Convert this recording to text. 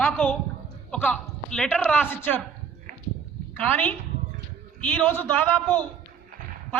మాకు ఒక లెటర్ రాసిచ్చారు. కానీ ఈరోజు దాదాపు